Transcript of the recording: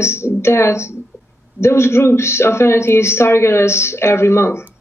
That those groups of entities target us every month.